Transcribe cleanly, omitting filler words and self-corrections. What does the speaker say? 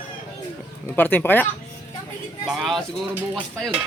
May parating pa kaya? Baka siguro bukas pa yun.